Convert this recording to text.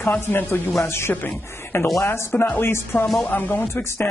Continental U.S. shipping. And the last but not least promo I'm going to extend.